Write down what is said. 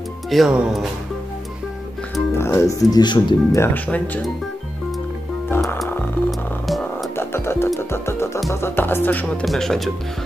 Ja, da seht ihr schon den Meerschweinchen. Da ist da schon mal der Meerschweinchen.